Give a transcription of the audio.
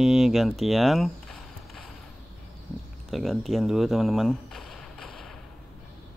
Ini gantian, kita gantian dulu teman-teman.